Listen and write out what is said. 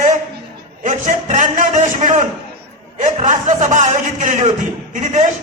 193 देश मिळून एक राष्ट्रसभा आयोजित केलेली होती. किती देश?